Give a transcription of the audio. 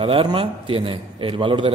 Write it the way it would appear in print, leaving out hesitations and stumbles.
Cada arma tiene el valor de la